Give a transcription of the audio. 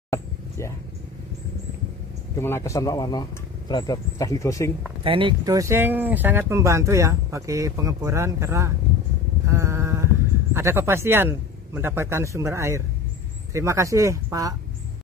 Ya. Gimana kesan Pak Warno terhadap teknik dosing? Teknik dosing sangat membantu ya bagi pengeboran karena ada kepastian mendapatkan sumber air. Terima kasih, Pak.